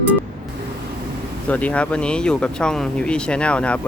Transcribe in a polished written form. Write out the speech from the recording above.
สวัสดีครับ วันนี้อยู่กับช่อง h u e Channel นะครับ